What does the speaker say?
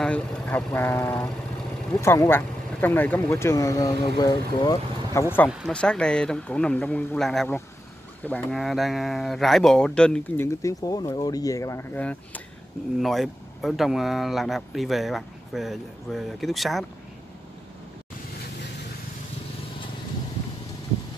Học quốc phòng các bạn. Ở trong này có một cái trường của học quốc phòng, nó sát đây, cũng nằm trong làng đại học luôn. Các bạn đang rải bộ trên những cái tuyến phố nội ô đi về các bạn, nội ở trong làng đại học đi về các bạn, về ký túc xá đó.